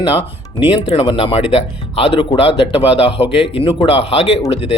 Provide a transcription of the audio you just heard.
ನಿಯಂತ್ರಣವನ್ನ ಮಾಡಿದೆ. ಆದರೂ ಕೂಡ ದಟ್ಟವಾದ ಹೊಗೆ ಇನ್ನೂ ಕೂಡ ಹಾಗೆ ಉಳಿದಿದೆ.